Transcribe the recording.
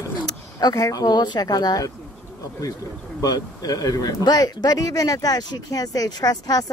Okay, well, we'll check on that. Please do. But anyway. But even at that, she can't say trespass.